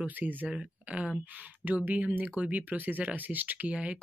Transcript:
Procedure. जो भी हमने कोई भी प्रोसीजर असिस्ट किया है।